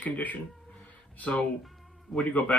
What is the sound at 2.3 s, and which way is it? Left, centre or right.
Speech, left.